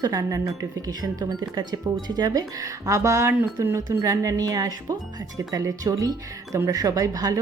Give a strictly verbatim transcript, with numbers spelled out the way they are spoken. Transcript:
রান্নার নোটিফিকেশন তোমাদের কাছে পৌঁছে যাবে। আবার নতুন নতুন রান্না নিয়ে আসবো। আজকে তাহলে চলি, তোমরা সবাই ভালো।